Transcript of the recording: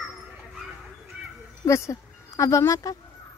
बस. आबा माका.